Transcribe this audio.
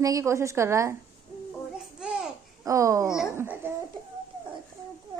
की कोशिश कर रहा है। ओ।